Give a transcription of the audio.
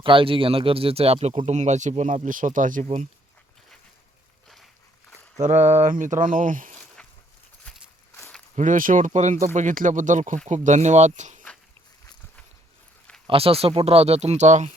काळजी घेणं गरजेचं आहे, आपल्या कुटुंबाची पण, आपली स्वतःची पण. तर मित्रांनो, व्हिडिओ शेवटपर्यंत बघितल्याबद्दल खूप खूप धन्यवाद. असा सपोर्ट राहू द्या तुमचा.